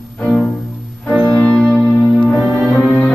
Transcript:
(no speech)